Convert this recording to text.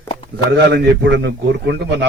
జరగాలని చెప్పి కూడా నేను కోరుకుంటూ మన.